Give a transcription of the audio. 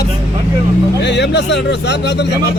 ఏం లేదు sir, sir.